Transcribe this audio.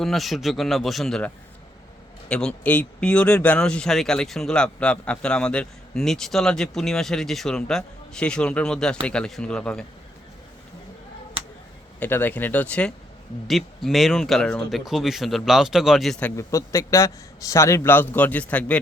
কন্যা, সূর্যকন্যা, বসুন্ধরা। এবং এই পিওরের বেনারসি শাড়ি কালেকশনগুলো আপনারা আমাদের নিচতলার যে পূর্ণিমা শাড়ির যে শোরুমটা, সেই শোরুমটার মধ্যে আসলে এই কালেকশনগুলো পাবেন। এটা দেখেন, এটা হচ্ছে ডিপ মেরুন কালারের মধ্যে, খুবই সুন্দর। ব্লাউজটা গর্জিয়াস থাকবে, প্রত্যেকটা শাড়ির ব্লাউজ গর্জিয়াস থাকবে।